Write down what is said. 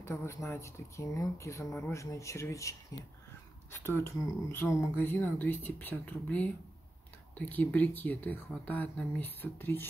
Это, вы знаете, такие мелкие замороженные червячки. Стоят в зоомагазинах 250 рублей. Такие брикеты. Хватает на месяца 3-4.